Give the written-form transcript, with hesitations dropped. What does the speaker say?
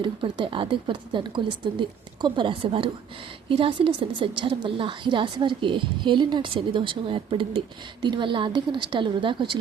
మెరుగుపడతాయి. ఆర్థిక పరిస్థితి అనుకూలిస్తుంది. కుంభరాశి వారు. ఈ రాశిలో శని సంచారం వల్ల ఈ రాశి వారికి ఏలినాటి శని దోషం ఏర్పడింది. దీనివల్ల ఆర్థిక నష్టాలు, వృధా ఖర్చులు.